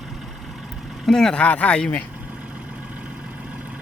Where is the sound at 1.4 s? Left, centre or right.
Left.